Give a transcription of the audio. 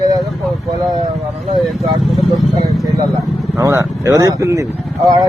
పోలవరంలో ఎగ్గు ఆడుకుంటే దొరుకుతారు చేలల్లో. అవునా? ఎవరు చెప్పింది నీకు?